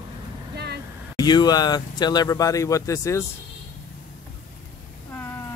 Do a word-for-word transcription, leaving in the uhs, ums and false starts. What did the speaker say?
Yeah. You uh, tell everybody what this is? Uh,